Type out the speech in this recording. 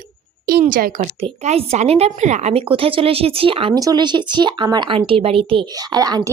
Enjoy করতে। Guys, জানেন আপনারা আমি কোথায় চলে এসেছি? আমি চলে এসেছি আমার আন্টির বাড়িতে। আর আন্টির